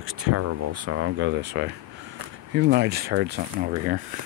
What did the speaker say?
Looks terrible, so I'll go this way. Even though I just heard something over here.